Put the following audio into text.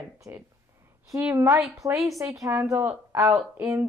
He might place a candle out in